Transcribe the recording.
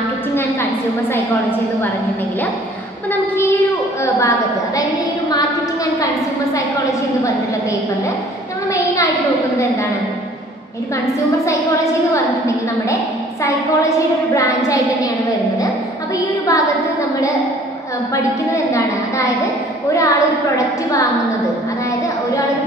Marketing and consumer psychology എന്ന് പറഞ്ഞിട്ടുണ്ടെങ്കിൽ, അപ്പോൾ നമുക്ക് ഈ ഒരു ഭാഗത്ത്, അതായത് ഈ ഒരു marketing and consumer psychology എന്ന് പറഞ്ഞിട്ടുള്ള പേപ്പറിൽ നമ്മൾ മെയിനായിട്ട് നോക്കുന്നത് എന്താണ്? ഒരു കൺസ്യൂമർ സൈക്കോളജി എന്ന് പറഞ്ഞിട്ടുണ്ടെങ്കിൽ നമ്മുടെ സൈക്കോളജിയുടെ ഒരു ബ്രാഞ്ചായിട്ട് തന്നെയാണ് വരുന്നത്. അപ്പോൾ ഈ ഒരു ഭാഗത്ത് നമ്മൾ പഠിക്കുന്നത് എന്താണ്? അതായത് ഒരാളൊരു പ്രൊഡക്റ്റ് വാങ്ങുന്നത്, അതായത് ഒരാളൊരു